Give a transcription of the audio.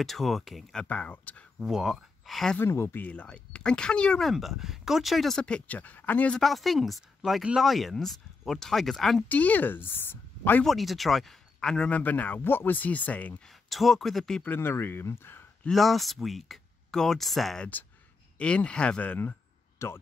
Talking about what heaven will be like. And can you remember? God showed us a picture and it was about things like lions or tigers and deers. I want you to try and remember now, what was he saying? Talk with the people in the room. Last week, God said, in heaven...